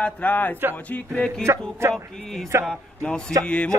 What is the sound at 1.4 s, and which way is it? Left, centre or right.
A man's voice, right.